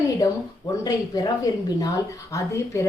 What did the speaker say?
ஒன்றை பெற விரும்பினால் அது பெற.